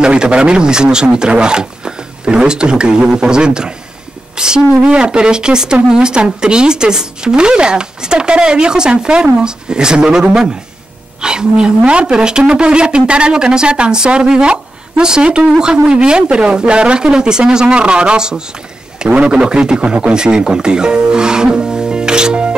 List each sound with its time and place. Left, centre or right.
0.0 s speech: right